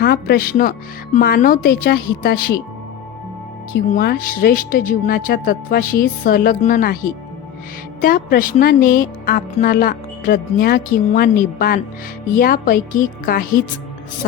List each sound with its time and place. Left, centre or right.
0.0 s speech: left
3.7 s speech: left